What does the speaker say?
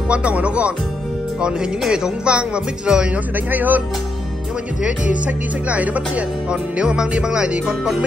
Quan trọng là nó gọn. Còn những cái hệ thống vang và mic rời nó sẽ đánh hay hơn. Nhưng mà như thế thì xách đi xách lại nó bất tiện. Còn nếu mà mang đi mang lại thì con mic.